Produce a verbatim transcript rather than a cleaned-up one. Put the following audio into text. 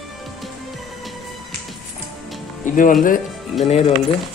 இது வந்து இந்த நேர் வந்து.